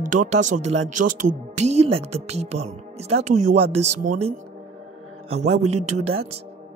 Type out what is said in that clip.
Daughters of the land just to be like the people. Is that who you are this morning? And why will you do that?